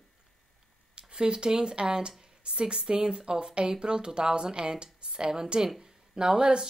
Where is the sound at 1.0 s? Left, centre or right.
Right.